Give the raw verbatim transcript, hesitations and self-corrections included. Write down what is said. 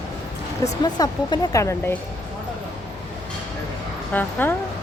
Christmas അപ്പൂപ്പനെ കാണണ്ടേ? ആഹാ.